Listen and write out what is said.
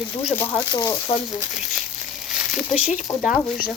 Дуже багато фан-зустрічей. І пишіть, куди ви вже.